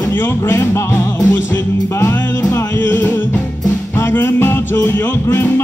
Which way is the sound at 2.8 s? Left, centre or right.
Left.